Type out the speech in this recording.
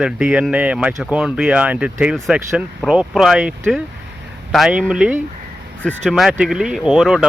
DNA, mitochondria and tail section പ്രോപ്പറായിട്ട് timely systematically ഓരോ.